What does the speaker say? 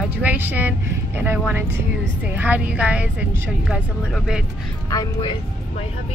Graduation, and I wanted to say hi to you guys and show you guys a little bit. I'm with my hubby.